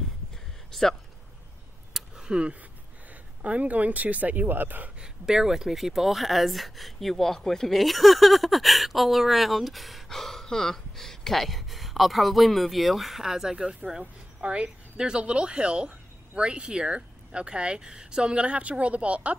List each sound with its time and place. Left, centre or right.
0.7 s speech: centre
2.0 s a sound: centre
3.4 s speech: right
5.0 s speech: centre